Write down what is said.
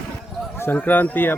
ಸಂಕ್ರಾಂತಿಯ.